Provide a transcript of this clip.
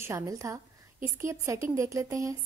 शामिल था। इसकी अब सेटिंग देख लेते हैं।